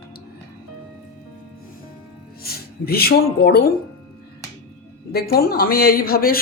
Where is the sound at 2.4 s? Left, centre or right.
Left.